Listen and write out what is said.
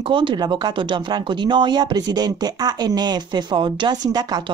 Incontri l'avvocato Gianfranco Di Noia, presidente ANF Foggia, sindacato.